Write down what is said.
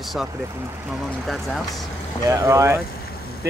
Just cycled here from my mum and dad's house. Yeah, right.